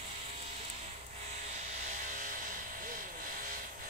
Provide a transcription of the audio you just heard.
(no speech)